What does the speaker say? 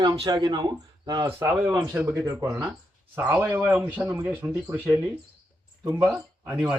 ಅಂಶ ಆಗಿ ನಾವು ಸಾವಯವ ಅಂಶದ ಬಗ್ಗೆ ತಿಳ್ಕೊಳ್ಳೋಣ. ಸಾವಯವ ಅಂಶ ನಮಗೆ ಶುಂಠಿ ಕೃಷಿಯಲ್ಲಿ ತುಂಬ ಅನಿವಾರ್ಯ.